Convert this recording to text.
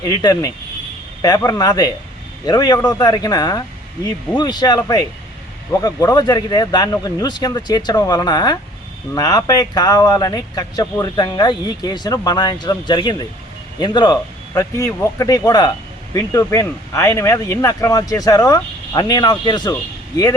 ఎడిటర్ని, paper నాదే. 21వ తారీఖున ఈ భూ విషయాలపై ఒక గొడవ జరిగితే దాన్ని ఒక న్యూస్ కింద చేర్చడం వలన నాపై కావాలని కక్షపూరితంగా ఈ కేసును బనాయించడం జరిగింది. ఇందులో ప్రతి ఒక్కటి కూడా pin to pin ఆయన మీద ఎన్ని అక్రమాలు చేశారో అన్నీ నాకు తెలుసు.